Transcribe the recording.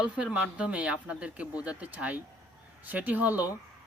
গল্পের মাধ্যমে আপনাদেরকে বোঝাতে চাই, সেটি হলো,